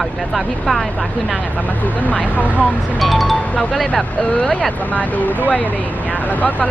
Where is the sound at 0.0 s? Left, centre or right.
Centre.